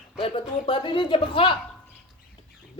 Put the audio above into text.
เปิดประตูเปิดนิดๆจะไปเคาะ